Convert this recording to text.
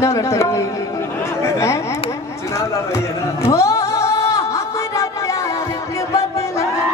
चुनाव लड़ रही है ना। हो हमरा प्यार के बदला।